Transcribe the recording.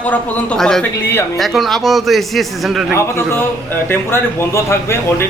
করা পর্যন্ত পারফেক্টলি আমি এখন আপাতত এই সিএসসি সেন্টারটা আপাতত টেম্পোরারি বন্ধ থাকবে। অলরেডি।